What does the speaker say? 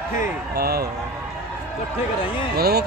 आओ। इकट्ठे कराइए। मतलब।